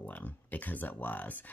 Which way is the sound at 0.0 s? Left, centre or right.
Left.